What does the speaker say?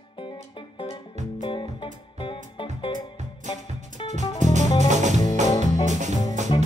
(no speech)